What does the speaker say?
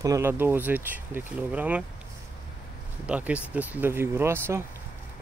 Până la 20 de kilograme, dacă este destul de viguroasă.